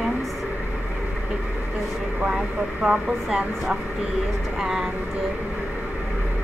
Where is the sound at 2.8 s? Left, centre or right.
Centre.